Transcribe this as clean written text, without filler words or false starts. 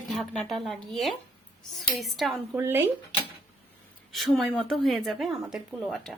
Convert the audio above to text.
ঢাকনাটা লাগিয়ে সুইচটা অন করলেই সময় মতো হয়ে যাবে আমাদের পোলাওটা।